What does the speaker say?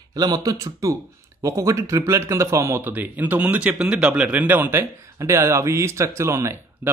ఇలా మొత్తం చుట్టూ ఒక్కొక్కటి ట్రిప్లెట్ కింద ఫామ్ అవుతుంది. ఇంతకుముందు చెప్పింది డబ్లెట్, రెండే ఉంటాయి, అంటే అవి ఈ స్ట్రక్చర్లో ఉన్నాయి.